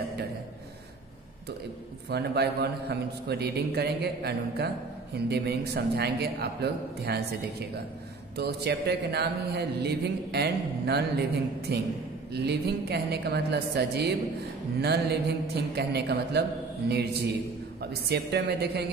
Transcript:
Chapter है। तो one by one हम इसको रीडिंग करेंगे एंड उनका हिंदी मीनिंग समझाएंगे, आप लोग ध्यान से देखिएगा। तो चैप्टर के नाम ही है living and non living thing. Living कहने का मतलब सजीव, non living thing कहने का मतलब निर्जीव। अब इस चैप्टर में देखेंगे।